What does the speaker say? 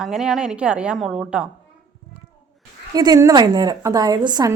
അങ്ങനെയാണ് എനിക്ക് അറിയാമുള്ളൂ കേട്ടോ. ഇത് ഇന്ന് വൈകുന്നേരം, അതായത്.